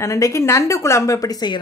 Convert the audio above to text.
நான் இன்றைக்கு நண்டு குழம்பு எப்படி செய்கிறேன்.